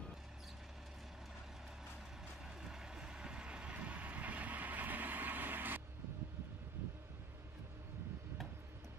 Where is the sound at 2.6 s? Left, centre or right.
Centre; by 5.8 s right.